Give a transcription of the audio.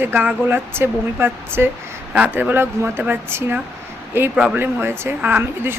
গা গোলাচ্ছে, বমি পাচ্ছে, রাতের বেলা ঘুমাতে পারছি না, এই প্রবলেম হয়েছে। আর আমি যদি